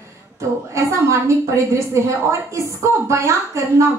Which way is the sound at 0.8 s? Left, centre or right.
Right.